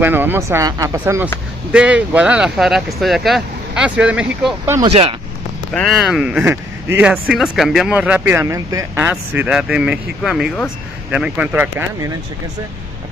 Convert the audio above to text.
Bueno, vamos a pasarnos de Guadalajara, que estoy acá, a Ciudad de México. ¡Vamos ya! ¡Tan! Y así nos cambiamos rápidamente a Ciudad de México, amigos. Ya me encuentro acá, miren, chéquense.